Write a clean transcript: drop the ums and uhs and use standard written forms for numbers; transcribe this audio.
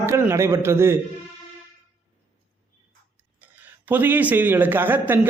நடைபெற்றது. பொதிகை செய்திகளுக்காக.